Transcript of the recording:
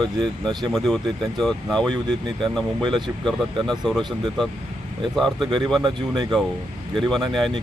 जे नशेमध्ये होते त्यांच्या नावं येऊ देत नाही, त्यांना मुंबईला शिफ्ट करतात, त्यांना संरक्षण देतात. याचा अर्थ गरिबांना जीव नाही का हो? गरिबांना न्याय नाही.